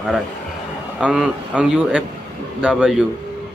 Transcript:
Aral. Ang UFW.